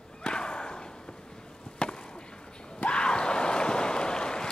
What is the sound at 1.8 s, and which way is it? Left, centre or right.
Chop, left.